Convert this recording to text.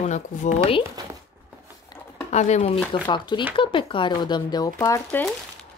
Cu voi. Avem o mică facturică pe care o dăm deoparte.